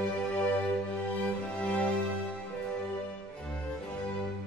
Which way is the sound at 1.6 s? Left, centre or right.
Left.